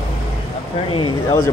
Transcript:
Apparently, that was your.